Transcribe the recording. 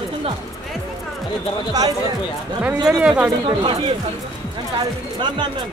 अरे दरवाजा मैम इधर ही है गाड़ी, इधर ही। Ma'am ma'am ma'am.